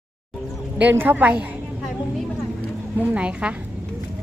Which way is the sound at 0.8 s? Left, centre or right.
Right.